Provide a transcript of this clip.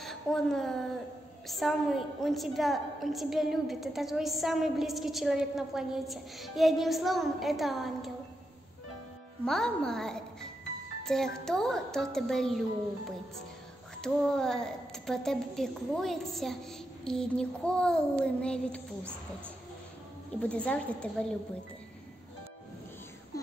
Он тебя любит, это твой самый близкий человек на планете. И одним словом, это ангел. Мама — це хто тебе любить, хто про тебе піклується і ніколи не відпустить. І буде завжди тебе любити.